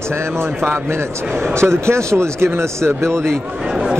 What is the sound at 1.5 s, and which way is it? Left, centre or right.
Speech, right.